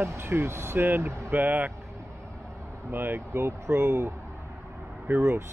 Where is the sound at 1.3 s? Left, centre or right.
Right.